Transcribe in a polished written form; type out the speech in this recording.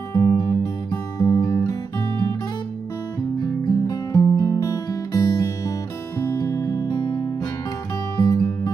(no speech)